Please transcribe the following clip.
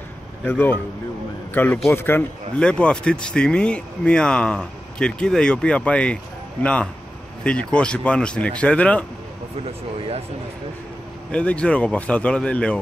Εδώ καλουπώθηκαν. Βλέπω αυτή τη στιγμή μια κερκίδα η οποία πάει να θηλυκώσει πάνω στην εξέδρα. Ο φίλος ο Ιάσονας. Δεν ξέρω εγώ από αυτά τώρα, δεν λέω.